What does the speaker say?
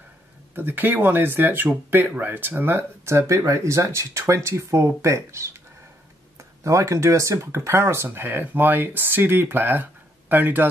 But the key one is the actual bit rate, and that bit rate is actually 24 bits. Now I can do a simple comparison here. My CD player only does